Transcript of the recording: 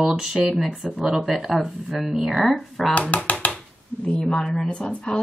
Gold shade mixed with a little bit of Vermeer from the Modern Renaissance palette.